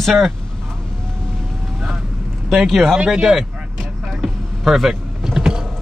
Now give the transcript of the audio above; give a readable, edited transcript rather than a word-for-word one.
Sir. Thank you. Have a great day. Perfect.